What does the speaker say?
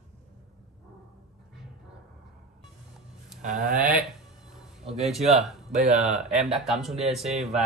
Đấy. Ok chưa? Bây giờ em đã cắm xuống DAC và.